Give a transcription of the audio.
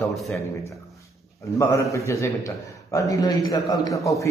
الدور الثاني ما يتلاقاوش، المغرب الجزائر ما يتلاقاوش، غادي يتلاقاو.